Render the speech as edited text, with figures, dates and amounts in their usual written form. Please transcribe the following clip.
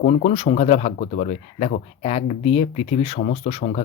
কোন কোন সংখ্যা দ্বারা ভাগ করতে পারবে? দেখো, 1 দিয়ে পৃথিবীর সমস্ত সংখ্যা।